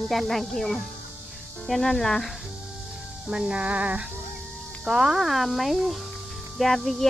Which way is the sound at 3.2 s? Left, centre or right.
Centre.